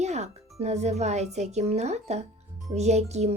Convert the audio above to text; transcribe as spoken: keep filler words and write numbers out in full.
Як називається кімната, в якій